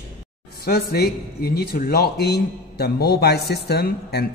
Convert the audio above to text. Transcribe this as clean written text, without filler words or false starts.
Firstly, you need to log in the mobile system and